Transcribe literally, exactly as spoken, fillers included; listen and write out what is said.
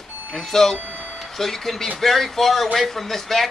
And so, so you can be very far away from this vacuum.